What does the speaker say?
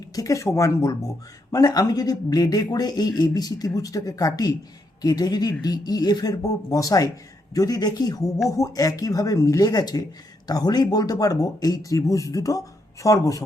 থেকে সমান বলবো। মানে আমি যদি ব্লেডে করে এই এবিসি ত্রিভুজটাকে কাটি, কেটে যদি ডিইএফ এর উপর বসাই, যদি দেখি হুবহু একইভাবে মিলে গেছে, তাহলেই বলতে পারবো এই ত্রিভুজ দুটো সর্বসম।